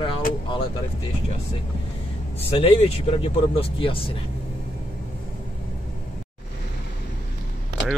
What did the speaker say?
Areálu, ale tady v té ještě asi se největší pravděpodobností asi ne. Tady.